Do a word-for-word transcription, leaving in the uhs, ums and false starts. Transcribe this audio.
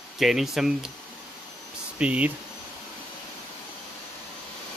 Gaining some speed.